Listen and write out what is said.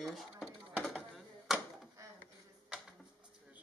Ish.